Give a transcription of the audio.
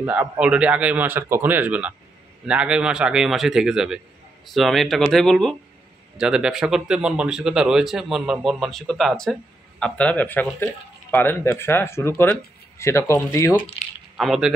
Already আগামী মাস আর কখনোই আসবে না, মানে আগামী মাস আগামী মাসে থেকে যাবে। সো আমি একটা কথাই বলবো, যাদের ব্যবসা করতে মন মানসিকতা রয়েছে, মন মানসিকতা আছে, আপনারা ব্যবসা করতে পারেন, ব্যবসা শুরু করেন, সেটা কম দিয়ে হোক। আমাদের।